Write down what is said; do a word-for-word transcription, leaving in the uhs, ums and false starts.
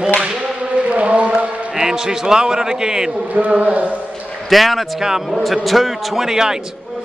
Morning. And she's lowered it again. Down it's come to two twenty-eight.